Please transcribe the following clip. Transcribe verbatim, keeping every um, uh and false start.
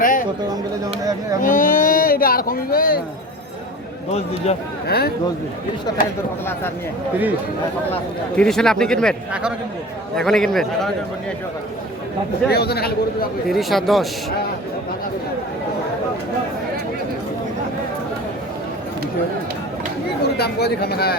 চট্টগ্রাম গেলে যেমন এক এক এটা আর কমিবে? দশ দি যা। হ্যাঁ। দশ দি। তিরিশ কথা তোর পাতলা আচার নিয়ে। তিরিশ। হ্যাঁ, পাতলা আচার নিয়ে। তিরিশ হলে আপনি কিনবেন? এখনো কিনবো। এখনই কিনবেন? এখনো কিনবো, নিয়ে এসো। এই ওজনে খালি গরু দিবা। তিরিশ আর দশ। কি গরুর দাম কয় খামা খায়।